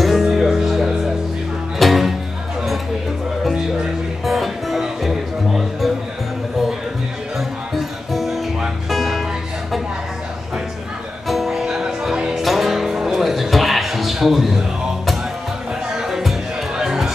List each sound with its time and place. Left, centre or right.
0.0 s music: centre
4.2 s music: centre
8.1 s music: centre
11.2 s music: centre
15.9 s music: centre